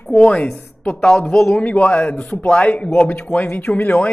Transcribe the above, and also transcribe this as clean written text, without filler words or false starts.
Bitcoins, total do volume igual, do supply igual Bitcoin, 21 milhões.